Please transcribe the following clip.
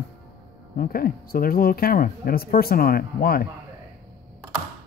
Okay, so there's a little camera. It has a person on it. Why?